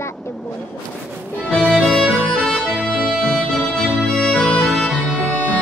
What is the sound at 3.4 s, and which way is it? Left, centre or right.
Music, centre.